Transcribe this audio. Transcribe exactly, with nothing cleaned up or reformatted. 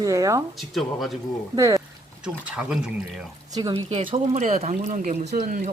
예요? 직접 와가지고 네. 좀 작은 종류예요. 지금 이게 소금물에다 담그는 게 무슨